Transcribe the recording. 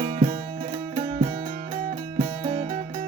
(no speech)